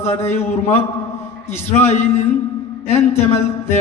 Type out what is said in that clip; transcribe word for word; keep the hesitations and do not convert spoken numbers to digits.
Hastaneyi vurmak İsrail'in en temel.